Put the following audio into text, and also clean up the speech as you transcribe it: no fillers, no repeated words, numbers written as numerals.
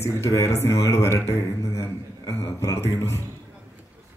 ചെയ്തിട്ട് വേറെ സിനിമകൾ വരട്ടെ എന്ന് ഞാൻ പ്രാർത്ഥിക്കുന്നു.